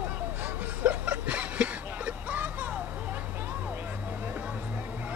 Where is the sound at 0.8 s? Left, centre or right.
Right.